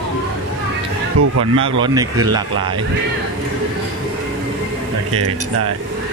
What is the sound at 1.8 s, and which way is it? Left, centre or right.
Speech, centre.